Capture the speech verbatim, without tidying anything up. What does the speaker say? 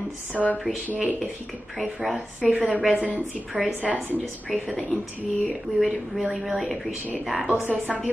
So appreciate if you could pray for us, pray for the residency process, and just pray for the interview. We would really, really appreciate that. Also, some people